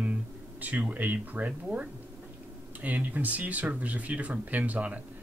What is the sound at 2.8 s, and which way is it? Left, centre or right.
Speech, right.